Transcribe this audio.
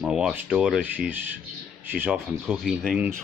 My wife's daughter, she's often cooking things.